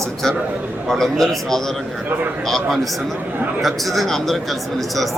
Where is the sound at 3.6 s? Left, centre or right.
Centre.